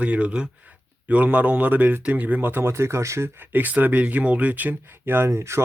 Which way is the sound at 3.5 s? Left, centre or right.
Right.